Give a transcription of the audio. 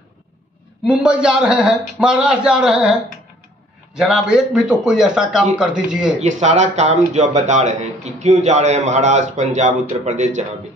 मुंबई जा रहे हैं, महाराष्ट्र जा रहे हैं। जनाब एक भी तो कोई ऐसा काम कर दीजिए। ये सारा काम जो आप बता रहे हैं कि क्यों जा रहे हैं महाराष्ट्र, पंजाब, उत्तर प्रदेश जहाँ भी।